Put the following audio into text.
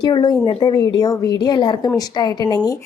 ഉള്ളൂ ഇന്നത്തെ video. Video എല്ലാവർക്കും ഇഷ്ടമായിട്ടുണ്ടെങ്കിൽ.